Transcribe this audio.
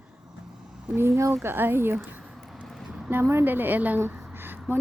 Mingaw kaayo. Namo na dali lang. Mo.